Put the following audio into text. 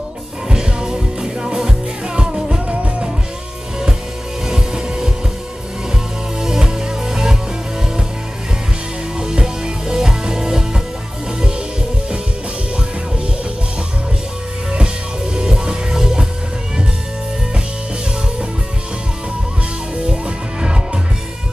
Get on, get on, get on the road.